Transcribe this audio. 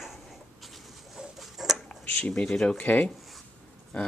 She made it okay.